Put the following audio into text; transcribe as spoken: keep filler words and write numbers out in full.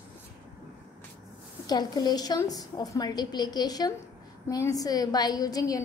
Calculations of multiplication means uh, by using.